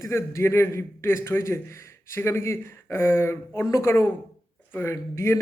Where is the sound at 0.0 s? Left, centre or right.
Left.